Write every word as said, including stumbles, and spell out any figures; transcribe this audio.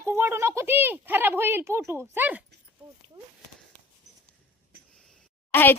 वडू नको, ती खराब होईल पोटू. सर आहे.